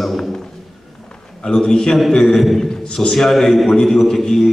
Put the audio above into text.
A los dirigentes sociales y políticos que aquí